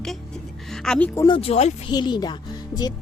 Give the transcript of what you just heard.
আমি কোনো জল ফেলি না, যে।